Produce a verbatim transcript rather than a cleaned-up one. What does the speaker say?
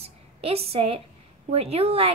It said, "Would you like